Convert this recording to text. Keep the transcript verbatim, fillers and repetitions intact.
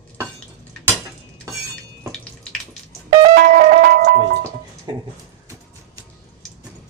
Uy.